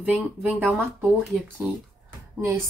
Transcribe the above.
Vem dar uma torre aqui nesse.